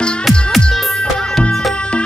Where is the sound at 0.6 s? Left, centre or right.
Centre.